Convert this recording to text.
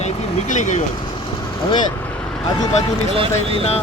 અહીંથી નીકળી ગયો છે. હવે આજુબાજુની સોસાયટીના.